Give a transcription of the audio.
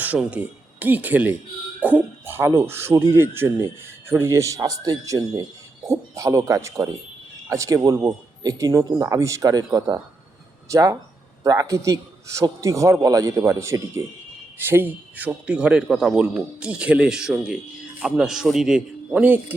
সঙ্গে কী খেলে খুব ভালো শরীরের জন্যে, শরীরের স্বাস্থ্যের জন্যে খুব ভালো কাজ করে। আজকে বলবো একটি নতুন আবিষ্কারের কথা, যা প্রাকৃতিক শক্তিঘর বলা যেতে পারে সেটিকে। সেই শক্তিঘরের কথা বলবো, কী খেলে এর সঙ্গে আপনার শরীরে অনেক।